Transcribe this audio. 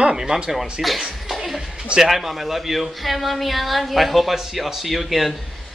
Mom, your mom's going to want to see this. Say hi, Mom. I love you. Hi, Mommy. I love you. I hope I'll see you again.